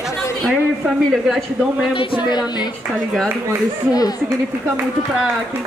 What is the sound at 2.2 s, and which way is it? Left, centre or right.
Speech, left.